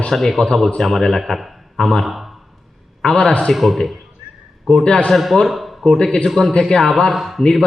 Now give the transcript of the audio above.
নিয়ে কথা বলছি আমার এলাকার। আবার আসছি কোর্টে। কোর্টে আসার পর কোর্টে কিছুক্ষণ থেকে আবার নির্বাচন।